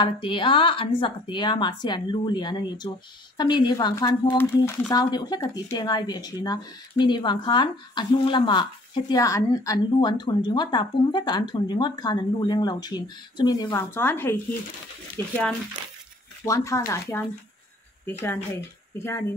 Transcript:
Te a an zak te a, mahse an lu lian ani chu. Khami ni wang khan nghawng hi zau deuh hlek a tih te ngai ve thin a. Mi ni wang khan a hnung lamah hetia an lu an thun ringawt a, pum veka an thun ringawt khan an lu leng lo thin. Chumi ni wang chuan hei hi ti hian puan thanah hian ti hian hei ti hianin.